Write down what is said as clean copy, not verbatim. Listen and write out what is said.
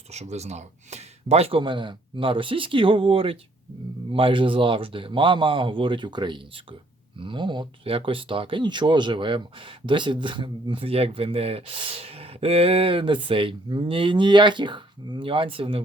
Щоб ви знали. Батько у мене на російській говорить майже завжди, мама говорить українською. Ну от, якось так. І нічого, живемо. Досі якби не цей. Ніяких нюансів не.